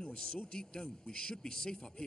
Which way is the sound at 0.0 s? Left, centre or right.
Centre.